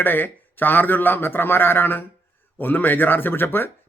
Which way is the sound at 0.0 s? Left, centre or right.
Left.